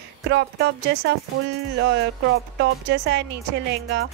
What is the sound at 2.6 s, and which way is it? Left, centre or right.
Speech, right.